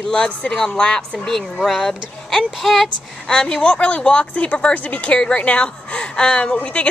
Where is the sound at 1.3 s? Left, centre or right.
Centre.